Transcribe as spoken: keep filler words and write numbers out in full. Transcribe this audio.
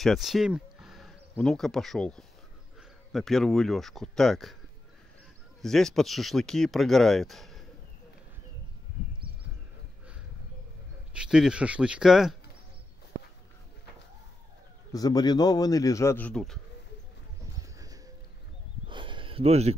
Пятьдесят семь. Внука пошел на первую лёжку. Так, здесь под шашлыки прогорает. Четыре шашлычка замаринованы, лежат, ждут. Дождик.